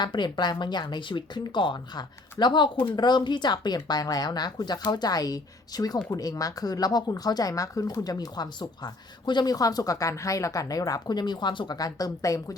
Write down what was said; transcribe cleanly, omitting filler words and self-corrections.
เปลี่ยนแปลงบางอย่างในชีวิตขึ้นก่อนค่ะ แล้วพอคุณเริ่มที่จะเปลี่ยนแปลงแล้วนะ คุณจะเข้าใจชีวิตของคุณเองมากขึ้น แล้วพอคุณเข้าใจมากขึ้น คุณจะมีความสุขค่ะ คุณจะมีความสุขกับการให้และการได้รับ คุณจะมีความสุขกับการเติมเต็มคุณ